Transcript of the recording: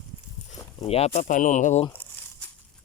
ยาปรับผ้านุ่มครับผม